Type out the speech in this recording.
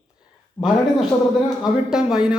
Bharani നക്ഷത്രത്തിന് Avittam, വൈന.